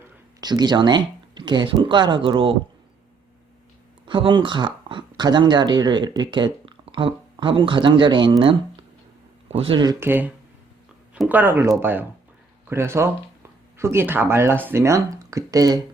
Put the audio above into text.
주기 전에 이렇게 손가락으로 화분 가장자리를 이렇게 화분 가장자리에 있는 곳을 이렇게 손가락을 넣어봐요. 그래서 흙이 다 말랐으면 그때.